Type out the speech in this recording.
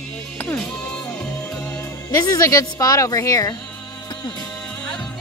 This is a good spot over here.